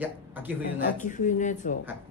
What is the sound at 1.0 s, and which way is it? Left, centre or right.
Speech, left.